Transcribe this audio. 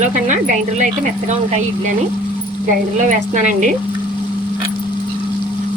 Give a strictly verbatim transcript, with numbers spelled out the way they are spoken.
కన్నా గ్రైండర్లో అయితే మెత్తగా ఉంటాయి ఇడ్లీ అని గ్రైండర్లో వేస్తున్నానండి.